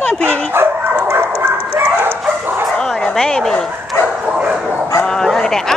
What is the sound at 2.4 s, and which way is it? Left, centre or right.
Bow-wow, right.